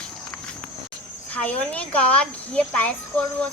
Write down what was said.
সায়নী গাওয়া ঘিয়ে পায়েস করবো।